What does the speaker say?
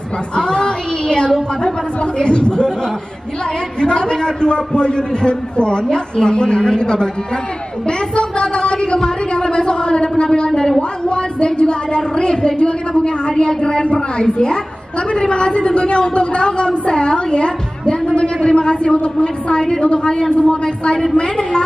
Pastinya. Oh iya, lupa, tapi panas banget ya. Gila ya. Kita punya 2 buah unit handphone, smartphone yang akan kita bagikan. Besok datang lagi kemari karena besok akan ada penampilan dari Wild Ones dan juga ada Riff dan juga kita punya hadiah grand prize ya. Tapi terima kasih tentunya untuk Telkomsel ya. Dan tentunya terima kasih untuk Maxcited, untuk kalian semua Maxcited Mania.